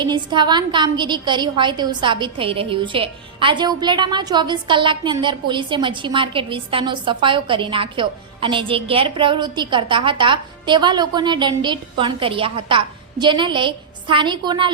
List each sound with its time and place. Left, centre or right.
0.0 s a woman's voice: centre